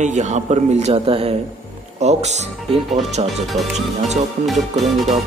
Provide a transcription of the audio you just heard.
यहाँ पर मिल जाता है ऑक्स इन और चार्जर का ऑप्शन। यहाँ से ओपन जब करेंगे तो।